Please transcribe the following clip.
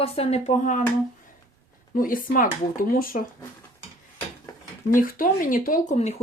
Непогано. Ну і смак був, тому що ніхто мені толком не